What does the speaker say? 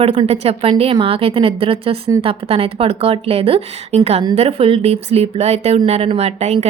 పడుకుంటే చెప్పండి, మాకైతే నిద్ర వచ్చేస్తుంది తప్ప తనైతే పడుకోవట్లేదు. ఇంకా అందరూ ఫుల్ డీప్ స్లీప్లో అయితే ఉన్నారనమాట. ఇంకా.